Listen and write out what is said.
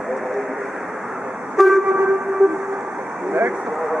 Next.